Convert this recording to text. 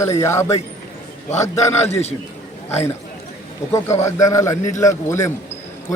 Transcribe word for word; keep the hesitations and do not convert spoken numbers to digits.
యాభై వాగ్దానాలు చేసిండు ఆయన. ఒక్కొక్క వాగ్దానాలు అన్నింటిలోకి పోలేము.